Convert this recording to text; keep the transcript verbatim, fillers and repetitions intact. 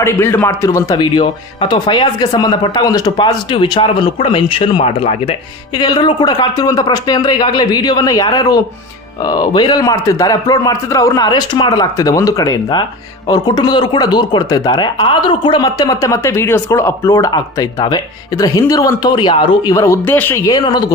Build ಮಾಡ್ತಿರುವಂಥ video ಅಥವಾ ಫಯಾಜ್ಗೆ ಸಂಬಂಧಪಟ್ಟ ಒಂದಷ್ಟು ಪಾಸಿಟಿವ್ ವಿಚಾರವನ್ನು ಕೂಡ ಮೆನ್ಷನ್ ಮಾಡಲಾಗಿದೆ. ಈಗ ಎಲ್ಲರಲ್ಲೂ ಕೂಡ ಕಾಡ್ತಿರುವಂಥ ಪ್ರಶ್ನೆ ಅಂದರೆ, ಈಗಾಗಲೇ ವಿಡಿಯೋವನ್ನು ಯಾರ್ಯಾರು ವೈರಲ್ ಮಾಡ್ತಿದ್ದಾರೆ, ಅಪ್ಲೋಡ್ ಮಾಡ್ತಿದ್ದಾರೆ, ಅವ್ರನ್ನ ಅರೆಸ್ಟ್ ಮಾಡಲಾಗ್ತಿದೆ ಒಂದು ಕಡೆಯಿಂದ, ಅವ್ರ ಕುಟುಂಬದವರು ಕೂಡ ದೂರು ಕೊಡ್ತಾ ಇದ್ದಾರೆ. ಆದರೂ ಕೂಡ ಮತ್ತೆ ಮತ್ತೆ ಮತ್ತೆ ವಿಡಿಯೋಸ್ಗಳು ಅಪ್ಲೋಡ್ ಆಗ್ತಾ ಇದ್ದಾವೆ. ಇದರ ಹಿಂದಿರುವಂಥವ್ರು ಯಾರು, ಇವರ ಉದ್ದೇಶ ಏನು ಅನ್ನೋದು.